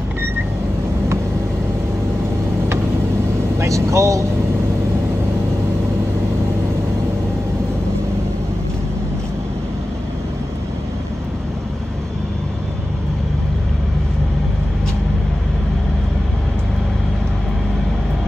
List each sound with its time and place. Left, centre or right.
3.5 s speech: right